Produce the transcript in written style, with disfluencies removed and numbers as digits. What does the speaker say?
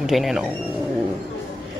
Nano.